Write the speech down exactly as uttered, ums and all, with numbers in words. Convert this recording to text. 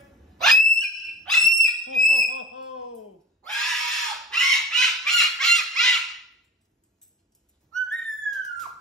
Ho, ho, ho, ho.